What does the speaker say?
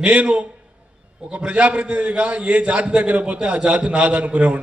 నేను ఒక ప్రజాప్రతినిధిగా ఏ జాతి దగ్గర పోతే ఆ జాతి నాదనుకునేవాడిని.